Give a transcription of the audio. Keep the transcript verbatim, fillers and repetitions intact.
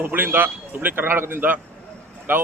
ಹುಬ್ಬಳ್ಳಿಯಿಂದ, ಹುಬ್ಬಳ್ಳಿ ಕರ್ನಾಟಕದಿಂದ. ನಾವು.